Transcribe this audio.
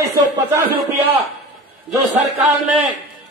150 रुपया जो सरकार ने।